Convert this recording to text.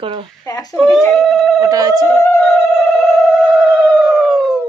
করো। ওটা আছে।